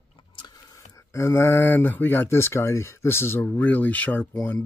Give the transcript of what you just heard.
And then we got this guy. This is a really sharp one.